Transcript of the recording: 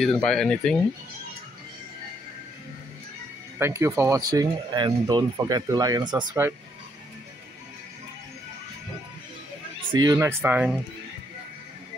Didn't buy anything. Thank you for watching and don't forget to like and subscribe. See you next time.